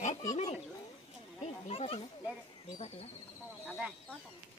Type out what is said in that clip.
దిగిపోతుందా? దిగిపోతుందా?